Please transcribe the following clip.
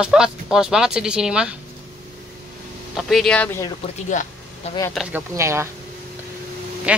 Polos banget sih di sini mah. Tapi dia bisa duduk bertiga. Tapi ya terus gak punya ya. Oke.